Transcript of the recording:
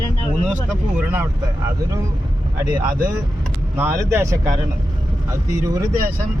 3 ദിവസത്തെ പൂരാണ് അവിടുത്തെ. അതൊരു അടി. അത് 4 ദേശക്കാരാണ്. അത് തിരൂര് ദേശം.